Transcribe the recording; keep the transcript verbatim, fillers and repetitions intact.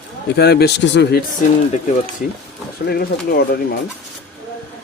এখানে বেশ কিছু হিটসিন দেখতে পাচ্ছি। আসলে এগুলো সবগুলো অর্ডারই মাল।